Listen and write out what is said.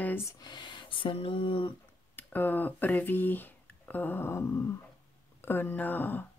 Să nu revii în